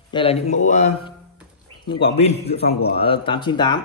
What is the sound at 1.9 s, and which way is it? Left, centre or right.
A man's voice, centre.